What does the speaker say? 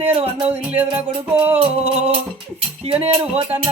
నేను అన్నం తినలేదురా కొడుకో, ఇక నేను పోతన్నా.